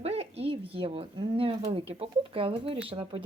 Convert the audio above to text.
І в Єву. Невеликі покупки, але вирішила поділитися.